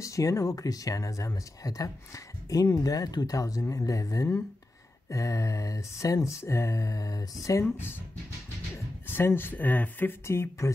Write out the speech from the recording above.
Christian ئەوە کریستیانە زا مەسیحەتە. In the 2011 since 50.